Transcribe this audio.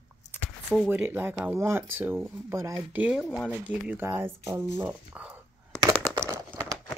Fool with it like I want to, but I did want to give you guys a look.